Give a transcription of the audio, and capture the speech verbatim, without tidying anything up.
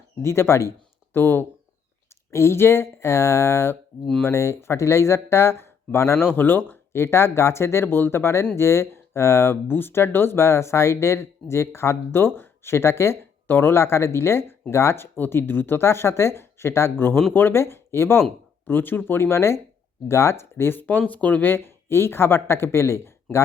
দিতে পারি। তো এই যে মানে ফার্টিলাইজারটা বানানো হলো, এটা গাছেদের বলতে পারেন যে বুস্টার ডোজ বা সাইডের যে খাদ্য সেটাকে তরল আকারে দিলে গাছ অতি দ্রুততার সাথে সেটা গ্রহণ করবে এবং প্রচুর পরিমাণে গাছ রেসপন্স করবে এই খাবারটাকে পেলে। গাছ।